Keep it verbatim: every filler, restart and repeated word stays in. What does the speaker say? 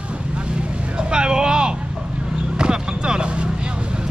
一百无哦，我来放走啦。